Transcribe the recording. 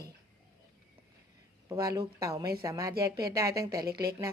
เพราะว่าลูกเต่าไม่สามารถแยกเพศได้ตั้งแต่เล็กๆนะ